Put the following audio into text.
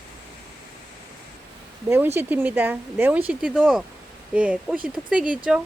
네온시티입니다. 네온시티도 예, 꽃이 특색이 있죠.